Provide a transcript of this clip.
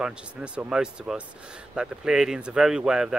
Consciousness, or most of us, like the Pleiadeans are very aware of their